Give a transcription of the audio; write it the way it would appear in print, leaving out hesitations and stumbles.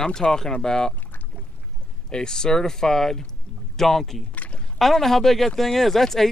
I'm talking about a certified donkey. I don't know how big that thing is. That's 8